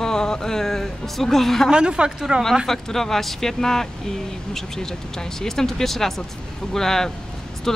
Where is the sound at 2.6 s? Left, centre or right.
Centre.